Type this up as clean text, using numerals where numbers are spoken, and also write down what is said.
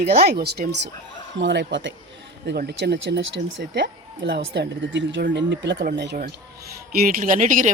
కదా, ఇగో స్టెమ్స్ మొదలైపోతాయి. ఇదిగోండి చిన్న చిన్న స్టెమ్స్ అయితే ఇలా వస్తాయండి. ఇదిగో దీనికి చూడండి ఎన్ని పిలకలు ఉన్నాయి చూడండి. వీటికి అన్నిటికీ.